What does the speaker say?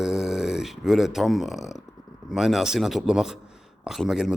Böyle tam manasıyla toplamak aklıma gelmedi.